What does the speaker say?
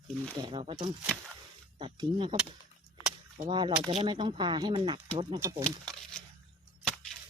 ที่มันแก่เราก็ต้อง ตัดทิ้งนะครับ เพราะว่าเราจะได้ไม่ต้องพาให้มันหนักรถนะครับผม